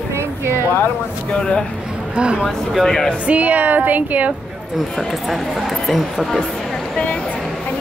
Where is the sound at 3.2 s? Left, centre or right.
Right.